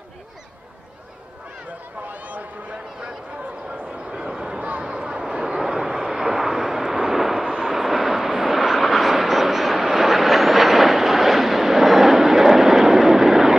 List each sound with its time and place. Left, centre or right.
2.1 s a sound: right
4.2 s a sound: centre
5.3 s vehicle: right
5.6 s vehicle: centre
7.4 s vehicle: right
7.7 s vehicle: centre